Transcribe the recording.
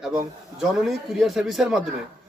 এবং জননী কুরিয়ার সার্ভিসের মাধ্যমে।